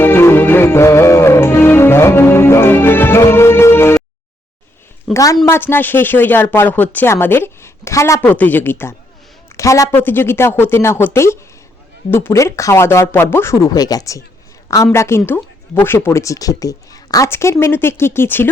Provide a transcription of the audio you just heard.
তুলে দাও দাও দাও দাও। গান বাজনা শেষ হয়ে যাওয়ার পর হচ্ছে আমাদের খেলা প্রতিযোগিতা। খেলা প্রতিযোগিতা হতে না হতেই দুপুরের খাওয়া দাওয়ার পর্ব শুরু হয়ে গেছে। আমরা কিন্তু বসে পড়েছি খেতে। আজকের মেনুতে কি কি ছিল?